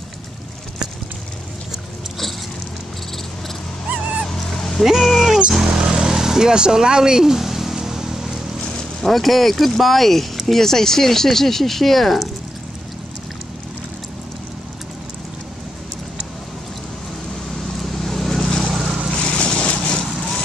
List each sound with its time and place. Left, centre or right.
3.9 s dog: right
4.6 s a sound: centre
4.8 s a sound: centre
5.7 s vehicle: right
9.0 s speech: centre
17.9 s vehicle: centre
19.1 s vehicle: left